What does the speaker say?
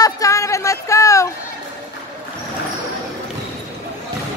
Donovan, let's go.